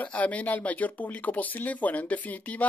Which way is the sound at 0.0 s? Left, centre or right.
Left.